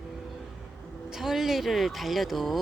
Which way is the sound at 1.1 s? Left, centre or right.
Centre.